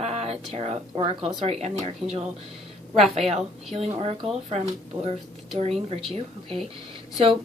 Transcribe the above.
Tarot Oracle, sorry, and the Archangel Raphael Healing Oracle from Doreen Virtue. Okay, so